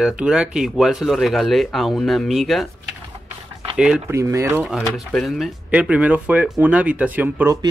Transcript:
Literatura que igual se lo regalé a una amiga. El primero, a ver, espérenme. El primero fue Una habitación propia.